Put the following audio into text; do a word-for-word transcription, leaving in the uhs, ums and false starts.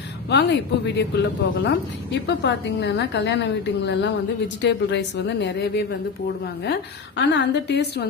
வாங்க இப்போ வீடியோக்குள்ளே போகலாம். இப்போ பார்த்தீங்கன்னா கல்யாண வீட்டுங்களெல்லாம் வந்து வெஜிடபிள் ரைஸ் வந்து நிறையவே வந்து போடுவாங்க. ஆனால் அந்த டேஸ்ட் வந்து.